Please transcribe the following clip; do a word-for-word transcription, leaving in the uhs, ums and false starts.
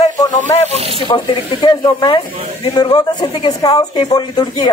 Υπονομεύουν τις υποστηρικτικές δομές, δημιουργώντας συνθήκες χάους και υπολειτουργίας.